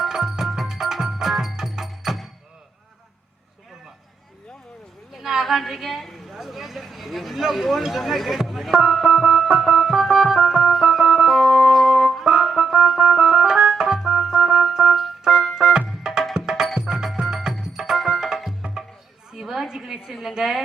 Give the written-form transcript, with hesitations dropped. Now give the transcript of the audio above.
என்ன ஆகான்றீங்க? சிவாஜி கணேசன் இல்லைங்க.